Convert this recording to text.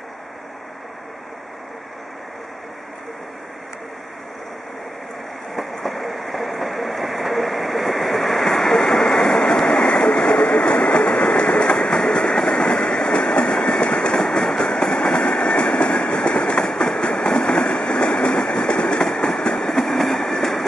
(no speech)